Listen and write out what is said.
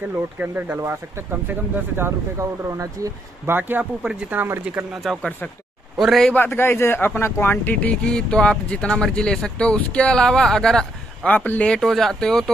लोट के अंदर डलवा सकते हैं। कम से कम 10,000 रुपये का ऑर्डर होना चाहिए, बाकी आप ऊपर जितना मर्जी करना चाहो कर सकते हो। और रही बात गाइज अपना क्वांटिटी की, तो आप जितना मर्जी ले सकते हो। उसके अलावा अगर आप लेट हो जाते हो तो।